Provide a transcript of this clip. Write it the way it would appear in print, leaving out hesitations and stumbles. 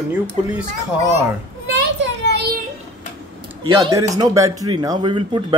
New police car. Yeah, there is no battery now. We will put